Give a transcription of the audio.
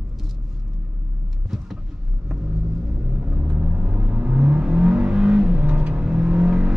(no speech)